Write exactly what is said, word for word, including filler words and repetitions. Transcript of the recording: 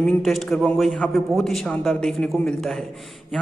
Gaming test करवाऊंगा, यहाँ पे बहुत ही शानदार देखने को मिलता है। यहाँ।